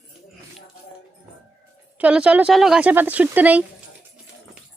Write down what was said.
চলো চলো চলো, গাছের পাতা ছিঁড়তে নেই।